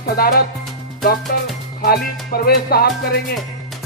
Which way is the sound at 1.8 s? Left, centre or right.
Left.